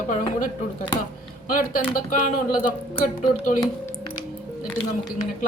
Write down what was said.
പഴം കൂടെ ഇട്ട് കൊടുക്കാം കേട്ടോ. നിങ്ങളടുത്ത് എന്തൊക്കെയാണോ ഉള്ളതൊക്കെ ഇട്ട് കൊടുത്തോളി. എന്നിട്ട് നമുക്കിങ്ങനെ.